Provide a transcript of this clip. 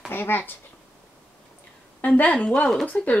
Favorite. And then, whoa, it looks like there's